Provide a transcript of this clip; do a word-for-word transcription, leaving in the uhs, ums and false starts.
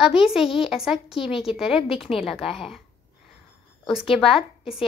अभी से ही ऐसा कीमे की तरह दिखने लगा है। उसके बाद इसे।